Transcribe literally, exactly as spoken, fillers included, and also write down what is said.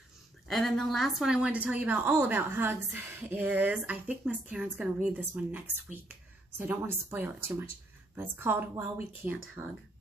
And then the last one I wanted to tell you about, all about hugs, is I think Miss Karen's gonna read this one next week, so I don't wanna spoil it too much, but it's called While We Can't Hug.